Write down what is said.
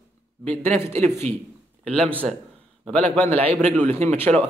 الدنيا بتتقلب فيه اللمسة، ما بالك بقى ان لعيب رجله الاثنين متشاله.